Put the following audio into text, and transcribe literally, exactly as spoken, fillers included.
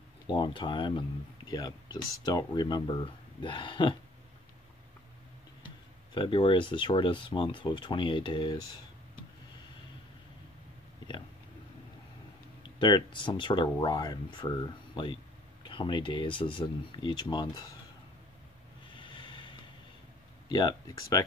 Long time, and yeah, just don't remember. February is the shortest month with twenty-eight days. Yeah. There's some sort of rhyme for, like, how many days is in each month. Yeah, expect.